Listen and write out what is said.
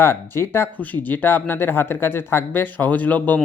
যেটা খুশি, যেটা আপনাদের হাতের কাছে থাকবে সহজলভ্য।